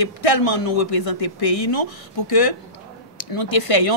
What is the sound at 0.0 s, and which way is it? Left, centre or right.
Speech, left.